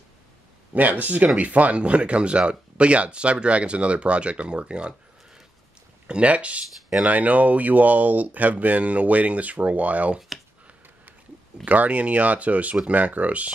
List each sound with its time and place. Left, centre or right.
0.7 s speech: right
6.0 s speech: right
11.6 s speech: right